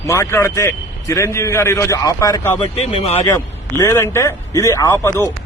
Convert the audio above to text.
మాట్లాడితే చిరంజీవి గారు ఈరోజు ఆపారు కాబట్టి మేము ఆగాం, లేదంటే ఇది ఆపదు.